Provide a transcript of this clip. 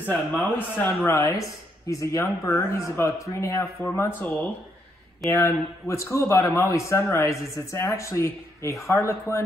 This is a Maui Sunrise. He's a young bird. He's about 3.5, 4 months old. And what's cool about a Maui Sunrise is it's actually a harlequin.